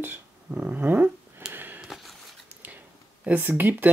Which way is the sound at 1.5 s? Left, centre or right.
Right.